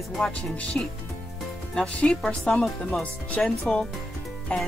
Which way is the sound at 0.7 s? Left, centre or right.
Left.